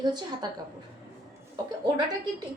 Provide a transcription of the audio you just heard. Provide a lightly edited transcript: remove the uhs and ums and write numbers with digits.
হচ্ছে হাতার কাপড়। ওকে, ওড়নাটা কিন্তু।